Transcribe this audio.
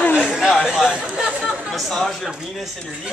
No, I thought massage your weenus and your.